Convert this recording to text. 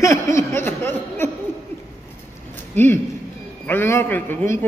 Kaya nga kay kagum ko.